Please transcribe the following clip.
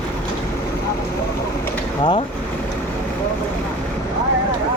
হ্যাঁ।